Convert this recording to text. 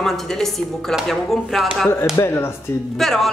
Amanti delle Steelbook l'abbiamo comprata. È bella la Steelbook. Però